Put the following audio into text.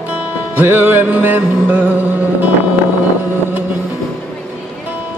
Will remember.